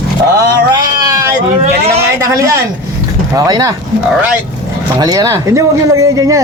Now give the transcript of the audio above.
Alright! Pwede na kumain tanghalian. Okay na. Alright. Tanghalian na. Hindi, huwag niyo lagay dyan yan.